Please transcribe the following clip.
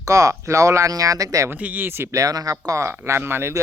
ก็เรา run งานตั้งแต่วันที่ 20 แล้วนะครับ ก็ run มาเรื่อยๆ